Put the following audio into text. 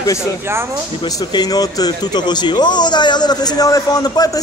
Di questo keynote tutto così. Oh dai, allora presentiamo l'iPhone, poi.